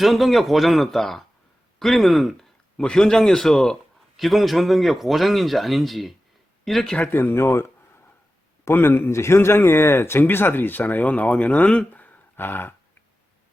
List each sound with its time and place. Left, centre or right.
0.0 s a man's voice: centre
4.2 s speech: centre
7.1 s speech: left
8.7 s speech: left